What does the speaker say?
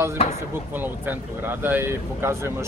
Nalazimo se bukvalno u centru grada i pokazujemo još